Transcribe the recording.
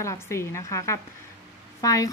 ลับสีนะคะกับ ไฟ